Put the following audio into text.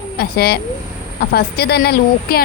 പക്ഷേ ഫസ്റ്റ് തന്നെ ലൂക്കയാണ്.